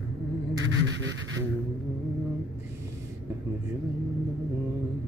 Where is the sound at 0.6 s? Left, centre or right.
Right.